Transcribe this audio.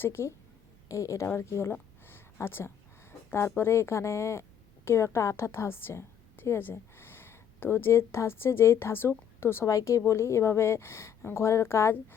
কি এই এটা আবার কী হলো? আচ্ছা, তারপরে এখানে কেউ একটা আঠা থাসছে, ঠিক আছে। তো যে থাসছে যেই থাসুক, তো সবাইকেই বলি এভাবে ঘরের কাজ।